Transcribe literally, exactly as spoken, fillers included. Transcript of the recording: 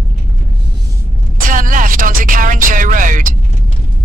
Turn left onto Karancho Road.